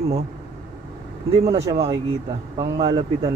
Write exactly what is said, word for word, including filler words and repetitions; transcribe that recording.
Mo, hindi mo na siya makikita. Pang malapitan.